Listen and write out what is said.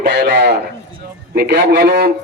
पाहिला आणि कॅप घालून.